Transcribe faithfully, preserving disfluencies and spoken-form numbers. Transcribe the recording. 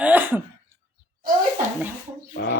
เอ้ย